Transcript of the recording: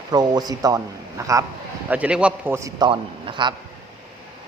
โพซิตรอนนะครับ เราจะเรียกว่าโพซิตรอนนะครับ